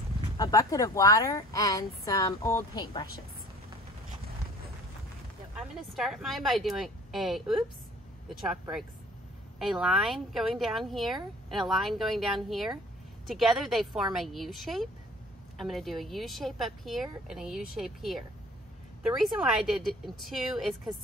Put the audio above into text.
A bucket of water and some old paintbrushes. So I'm going to start mine by doing a, oops, the chalk breaks, a line going down here and a line going down here. Together they form a U shape. I'm going to do a U shape up here and a U shape here. The reason why I did two is because